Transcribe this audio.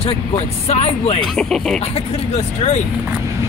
Truck going sideways. I couldn't go straight.